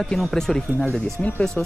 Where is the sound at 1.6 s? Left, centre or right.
Left.